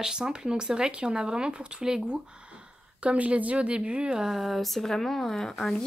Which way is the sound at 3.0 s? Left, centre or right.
Right.